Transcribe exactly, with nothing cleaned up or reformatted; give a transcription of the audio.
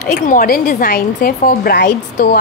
एक modern design है for brides, तो।